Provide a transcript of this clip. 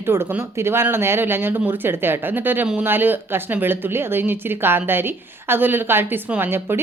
ഇട്ട് കൊടുക്കുന്നു. തിരുവാനുള്ള നേരമില്ല, ഞോണ്ട് മുറിച്ചെടുത്ത കേട്ടോ. എന്നിട്ടൊരു 3-4 കഷ്ണം വെളുത്തുള്ളി, അത് കഴിഞ്ഞ് ഇച്ചിരി കാന്താരി, അതുപോലെ ഒരു 1/4 ടീസ്പൂൺ മഞ്ഞൾപ്പൊടി,